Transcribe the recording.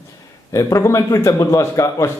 Прокоментуйте, будь ласка, ось.